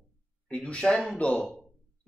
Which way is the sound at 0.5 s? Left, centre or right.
Left.